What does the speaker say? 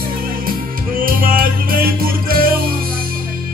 Mas vem por Deus.